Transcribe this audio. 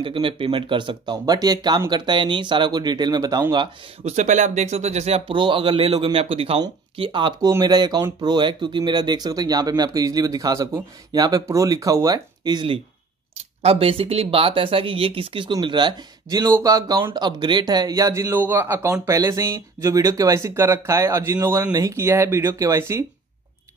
करके मैं पेमेंट कर सकता हूँ। बट ये काम करता है या नहीं, सारा कुछ डिटेल में बताऊंगा। उससे पहले आप देख सकते हो, जैसे आप प्रो अगर ले लोगे, मैं आपको दिखाऊं कि आपको मेरा अकाउंट प्रो है, क्योंकि मेरा देख सकते हो यहाँ पे मैं आपको इजीली दिखा सकूँ, यहाँ पे प्रो लिखा हुआ है इजीली। अब बेसिकली बात ऐसा है कि ये किस किस को मिल रहा है, जिन लोगों का अकाउंट अपग्रेड है या जिन लोगों का अकाउंट पहले से ही जो वीडियो केवाईसी कर रखा है और जिन लोगों ने नहीं किया है वीडियो केवाईसी।